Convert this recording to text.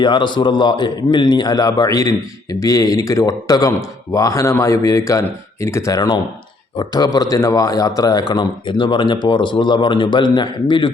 യാ റസൂലല്ലാഹ് ഇഹ്മിൽനി അലാ ബഈരിൻ, നബിയെ എനിക്കൊരു ഒട്ടകം വാഹനമായി ഉപയോഗിക്കാൻ എനിക്ക് തരണം, ഒട്ടകപ്പുറത്ത് എന്നെ യാത്രയാക്കണം എന്ന് പറഞ്ഞപ്പോൾ റസൂലുള്ളാഹി പറഞ്ഞു, ബൽ നഹ്മിലു.